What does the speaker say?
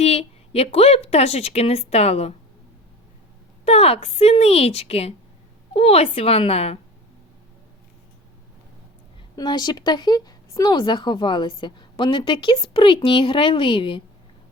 Якої пташечки не стало? Так, синички. Ось вона. Наші птахи знов заховалися. Вони такі спритні і грайливі.